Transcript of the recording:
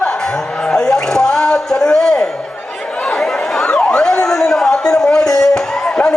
ಅಯ್ಯಪ್ಪ ಚಲುವೆ, ಏನಿದೆ ನಿನ್ನ ಮಾತಿನ ಮೋಡಿ? ನಾನು.